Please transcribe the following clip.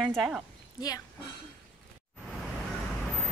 Turns out. Yeah.